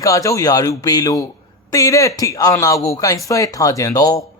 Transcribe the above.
ကာချုပ်ရာထူးပေးလို့သေတဲ့ထိအာဏာကိုကိုင်ဆွဲထားချင်သော။